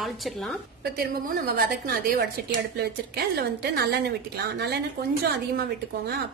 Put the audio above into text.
தாளிச்சிடலாம். இப்போ திரும்பவும் நம்ம வதக்கின அதே வடச்சட்டி அடுப்பில் வச்சிருக்கேன். இதில் வந்துட்டு நல்லெண்ணெய் விட்டுக்கலாம். நல்லெண்ணெய் கொஞ்சம் அதிகமாக விட்டுக்கோங்க.